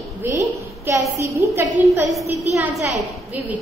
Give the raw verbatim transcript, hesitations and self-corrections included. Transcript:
वे कैसी भी कठिन परिस्थिति आ जाए, वे।